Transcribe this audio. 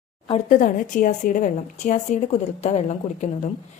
അടുത്തതാണ് chia seed വെള്ളം. Chia seed കുതിർത്ത വെള്ളം കുടിക്കുന്നതും.